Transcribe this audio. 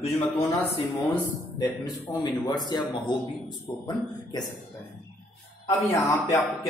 Matona Simmons, that means ohm inverse या महो भी उसको अपन कह सकते हैं। अब यहाँ पे आपको क्या